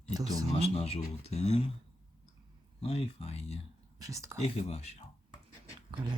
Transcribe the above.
I tu masz na żółtym. No i fajnie. Wszystko. I chyba się. Kolej.